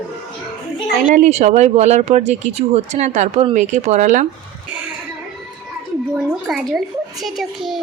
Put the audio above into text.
Finally সবাই বলার পর যে কিছু হচ্ছে না, তারপর মেয়েকে পড়ালাম। বনু কাজল পড়ছে চোখে।